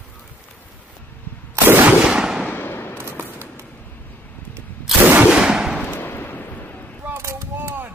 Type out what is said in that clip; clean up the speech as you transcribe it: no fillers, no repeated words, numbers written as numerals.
Bravo 1.